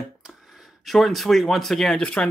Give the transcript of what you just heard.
Short and sweet, once again, just trying